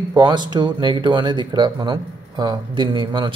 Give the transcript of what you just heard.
Positive negative అనేది ఇక్కడ మనం దీన్ని మనం.